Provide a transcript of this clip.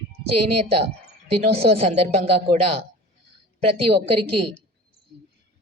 చేనేత దినోత్సవ సందర్భంగా కూడా ప్రతి ఒక్కరికి.